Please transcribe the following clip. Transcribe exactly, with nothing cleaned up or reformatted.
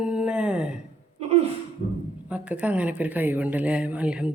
തന്നെ മക്കൾക്ക് അങ്ങനെയൊക്കെ ഒരു കഴിവുണ്ടല്ലേ? അൽഹം.